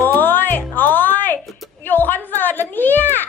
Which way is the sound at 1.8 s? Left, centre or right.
Left.